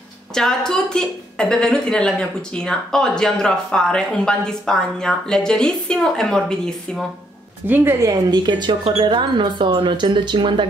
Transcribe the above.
Ciao a tutti e benvenuti nella mia cucina. Oggi andrò a fare un pan di Spagna leggerissimo e morbidissimo. Gli ingredienti che ci occorreranno sono 150